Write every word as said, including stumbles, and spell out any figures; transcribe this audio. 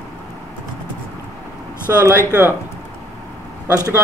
So like first.